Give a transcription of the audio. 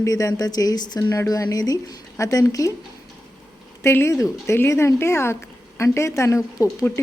ఇదంతా చేయిస్తున్నాడు అనేది అతనికి తెలియదు. తెలియదంటే అంటే తను పుట్టి.